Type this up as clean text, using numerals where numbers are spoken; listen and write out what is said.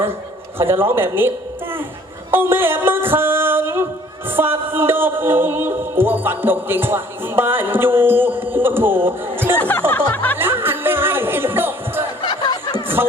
เขาจะร้องแบบนี้ จ้า โอ้แม่มะขามฝักดก กูว่าฝักดกจริงว่ะ บ้านอยู่โอ้โหนึก แล้วหันไปให้เห็นดก เขา